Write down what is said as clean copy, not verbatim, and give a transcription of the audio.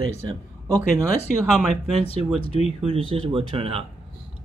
Okay, now let's see how my friendship with the Three Hoosier Sisters will turn out.